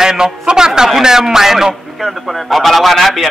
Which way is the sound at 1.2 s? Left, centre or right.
Centre.